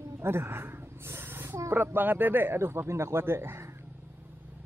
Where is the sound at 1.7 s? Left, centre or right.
Right.